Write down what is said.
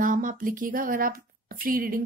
नाम आप लिखिएगा अगर आप फ्री रीडिंग।